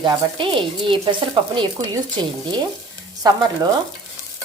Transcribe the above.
కాబట్టి ఈ పెసరపప్పుని ఎక్కువ యూజ్ చేయండి సమ్మర్లో.